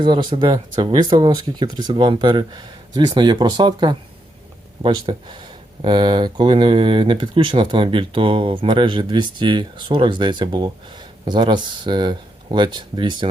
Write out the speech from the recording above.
Зараз іде, це виставлено скільки 32 ампери. Звісно, є просадка. Бачите, коли не підключений автомобіль, то в мережі 240, здається, було. Зараз ледь 200.